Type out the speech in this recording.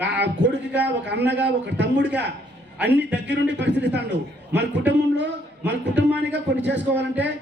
కొడుకుగా, ఒక అన్నగా, ఒక తమ్ముడిగా అన్ని దగ్గరుండి పరిశీలిస్తాడు. మన కుటుంబంలో మన కుటుంబానిగా కొన్ని చేసుకోవాలంటే.